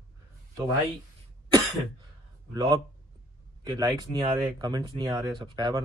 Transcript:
तो भाई व्लॉग के लाइक्स नहीं आ रहे, कमेंट्स नहीं आ रहे, सब्सक्राइबर।